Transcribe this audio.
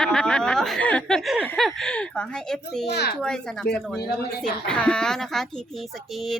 ขอให้ FC ช่วยสนับสนุนสินค้านะคะ TP Skin.